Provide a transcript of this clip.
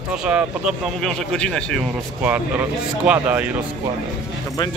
Torza podobno mówią, że godzinę się ją składa i rozkłada. To będzie.